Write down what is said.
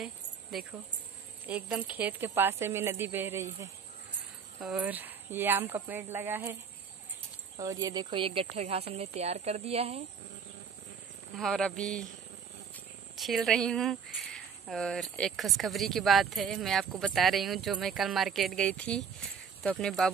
देखो एकदम खेत के पास में नदी बह रही है और ये आम का पेड़ लगा है। और ये देखो ये गट्ठर घास हमने तैयार कर दिया है और अभी छील रही हूँ। और एक खुशखबरी की बात है, मैं आपको बता रही हूँ, जो मैं कल मार्केट गई थी तो अपने बाबू।